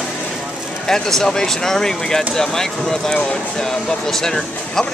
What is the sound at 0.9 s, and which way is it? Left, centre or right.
Speech, centre.